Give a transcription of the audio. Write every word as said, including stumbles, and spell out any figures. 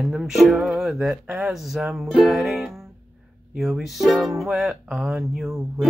And I'm sure that as I'm writing, you'll be somewhere on your way.